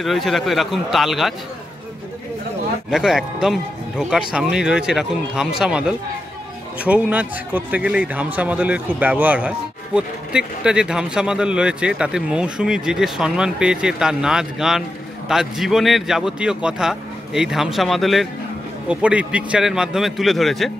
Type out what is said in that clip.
রয়েছে দেখো এরকম তাল গাছ, দেখো একদম ঢোকার সামনেই রয়েছে এরকম ধামসা মাদল। ছৌ নাচ করতে গেলে এই ধামসা মাদলের খুব ব্যবহার হয়। প্রত্যেকটা যে ধামসা মাদল রয়েছে তাতে মৌসুমী যে যে সম্মান পেয়েছে, তার নাচ গান, তার জীবনের যাবতীয় কথা এই ধামসা মাদলের ওপরেই পিকচারের মাধ্যমে তুলে ধরেছে।